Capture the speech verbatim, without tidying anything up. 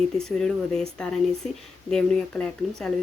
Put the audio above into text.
నీతి సూర్యుడు ఉదయిస్తారనేసి దేవుని యొక్క లేఖనం సెలవు.